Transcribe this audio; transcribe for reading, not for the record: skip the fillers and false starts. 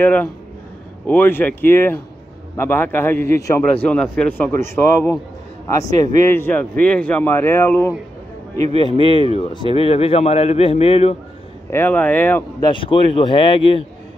Hoje aqui na Barraca Red de Tião Brasil, na Feira de São Cristóvão, a cerveja verde, amarelo e vermelho. A cerveja verde, amarelo e vermelho, ela é das cores do reggae.